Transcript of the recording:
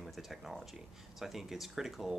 With the technology. So I think it's critical.